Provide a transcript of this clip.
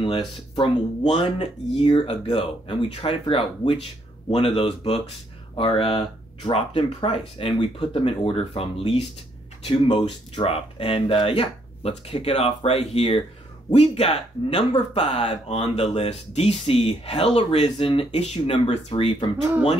List from 1 year ago, and we try to figure out which one of those books are dropped in price, and we put them in order from least to most dropped. And yeah, let's kick it off right here. We've got number 5 on the list, DC Hell Arisen, issue number 3 from